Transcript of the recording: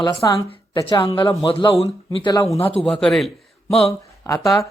मला सांग, त्याच्या अंगाला मध लावून मी त्याला उन्हात उभा करेल. मग आता.